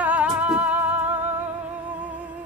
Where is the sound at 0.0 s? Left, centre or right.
Right.